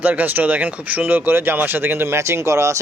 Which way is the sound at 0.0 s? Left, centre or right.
Right.